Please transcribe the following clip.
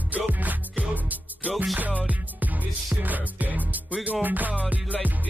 Go, go, go, shorty. It's your birthday. We gon' party like.